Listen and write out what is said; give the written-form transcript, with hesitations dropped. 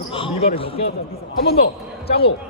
리바를 몇 개 하자. 한 번 더. 짱호.